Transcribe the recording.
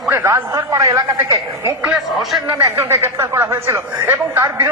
রাজধরপাড়া এলাকা থেকে মুকলেশ হোসেন নামে একজনকে গ্রেপ্তার করা হয়েছিল এবং তার